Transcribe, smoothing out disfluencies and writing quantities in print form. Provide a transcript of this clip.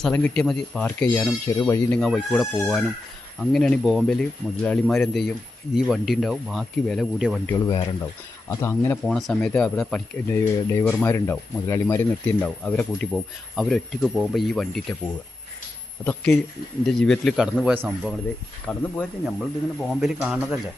സ്ഥലം കിട്ടിയാൽ മതി പാർക്ക് ചെയ്യാനും, ചെറിയ വഴിയുണ്ടെങ്കിൽ ആ വഴിക്കൂടെ പോകാനും. അങ്ങനെയാണ് ഈ ബോംബെയിൽ മുതലാളിമാരെന്ത് ചെയ്യും, ഈ വണ്ടി ഉണ്ടാവും, ബാക്കി വില കൂടിയ വണ്ടികൾ വേറെ ഉണ്ടാവും. അതങ്ങനെ പോണ സമയത്ത് അവിടെ ഡ്രൈവർമാരുണ്ടാവും, മുതലാളിമാരെ നിർത്തിയിട്ടുണ്ടാവും, അവരെ കൂട്ടി പോകും. അവരൊറ്റയ്ക്ക് പോകുമ്പോൾ ഈ വണ്ടിയിട്ടാണ് പോവുക. അതൊക്കെ എന്റെ ജീവിതത്തിൽ കടന്നു പോയ സംഭവങ്ങൾ. കടന്നു പോയത് നമ്മളിതിങ്ങനെ ബോംബെയിൽ കാണുന്നതല്ലേ.